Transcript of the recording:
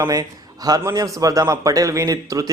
Harmonium સ્પર્ધામાં પટેલ વિનીત તૃતીય.